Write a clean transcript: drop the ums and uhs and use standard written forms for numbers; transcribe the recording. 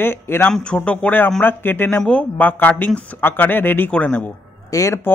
এরম ছোট করে আমরা কেটে নেব বা কাটিংস আকারে রেডি করে নেব। এরপর।